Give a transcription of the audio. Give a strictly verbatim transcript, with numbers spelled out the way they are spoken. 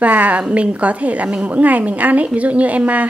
Và mình có thể là mình mỗi ngày mình ăn ấy, ví dụ như Emma.